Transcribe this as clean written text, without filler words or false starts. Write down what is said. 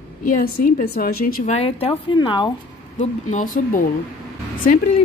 E assim, pessoal, a gente vai até o final do nosso bolo. Sempre.